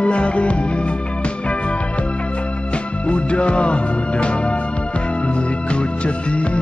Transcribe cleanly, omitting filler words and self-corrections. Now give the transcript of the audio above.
Lari. Udah ngikut jati.